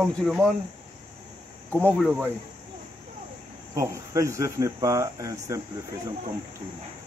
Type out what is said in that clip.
Comme tout le monde, comment vous le voyez? Bon, Frère Joseph n'est pas un simple faisant comme tout le monde.